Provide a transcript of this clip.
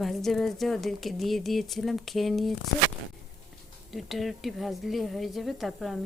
ভাজতে ভাজতে ওদেরকে দিয়ে দিয়েছিলাম, খেয়ে নিয়েছে। দুটো রুটি ভাজলেই হয়ে যাবে। তারপর আমি।